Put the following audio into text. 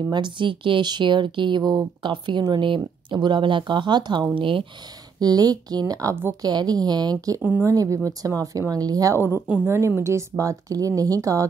मर्ज़ी के शेयर की, वो काफ़ी उन्होंने बुरा भला कहा था उन्हें, लेकिन अब वो कह रही हैं कि उन्होंने भी मुझसे माफ़ी मांग ली है और उन्होंने मुझे इस बात के लिए नहीं कहा।